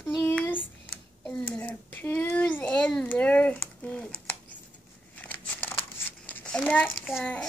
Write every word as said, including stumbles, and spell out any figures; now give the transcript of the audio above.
News and their poos and their hoos. And that's done.